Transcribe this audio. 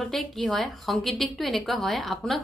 আচলতে কি হয়, সংগীত দিশটো এনেকুৱা হয়, আপোনাক।